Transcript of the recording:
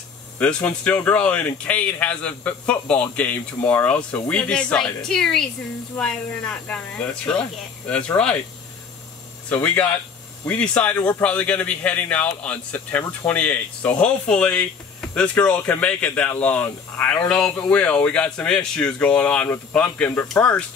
This one's still growing, and Kate has a football game tomorrow, so we decided. There's like two reasons why we're not gonna take it. That's right. So we decided we're probably gonna be heading out on September 28th. So hopefully this girl can make it that long. I don't know if it will. We got some issues going on with the pumpkin, but first,